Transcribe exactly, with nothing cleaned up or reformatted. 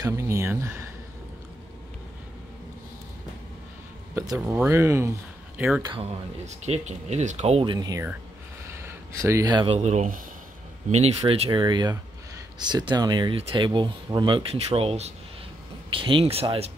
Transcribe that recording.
Coming in, but the room aircon is kicking. It is cold in here. So you have a little mini fridge area, sit down area, table, remote controls, king size.